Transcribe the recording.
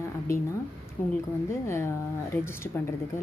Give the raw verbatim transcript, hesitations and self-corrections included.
அப்படின்னா உங்களுக்கு வந்து ரெஜிஸ்டர் பண்ணுறதுக்கு.